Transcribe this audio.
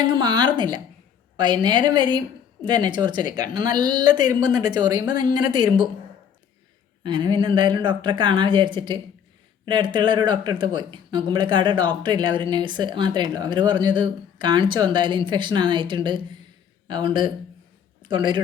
അങ്ങ് മാറുന്നില്ല. വൈകുന്നേരം വരെയും ഇതന്നെ ചൊറിച്ചിൽ. കണ്ണ് നല്ല തിരുമ്പുന്നുണ്ട്, ചൊറിയുമ്പോൾ ഇങ്ങനെ തിരുമ്പും. അങ്ങനെ പിന്നെ എന്തായാലും ഡോക്ടറെ കാണാൻ വിചാരിച്ചിട്ട് ഇവിടെ അടുത്തുള്ള ഒരു ഡോക്ടറെ അടുത്ത് പോയി. നോക്കുമ്പോഴേക്ക് അവിടെ ഡോക്ടറില്ല, ഒരു നേഴ്സ് മാത്രമേ ഉള്ളൂ. അവർ പറഞ്ഞത് കാണിച്ചോ, എന്തായാലും ഇൻഫെക്ഷൻ ആയിട്ടുണ്ട്, അതുകൊണ്ട് കൊണ്ടുപോയിട്ട്.